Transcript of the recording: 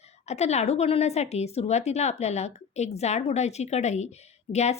आता लाडू बनवण्यासाठी सुरुवातीला आपल्याला एक जाड बुडाची कढई गॅस.